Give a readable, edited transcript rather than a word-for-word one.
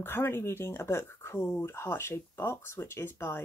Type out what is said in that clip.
I'm currently reading a book called Heart-Shaped Box, which is by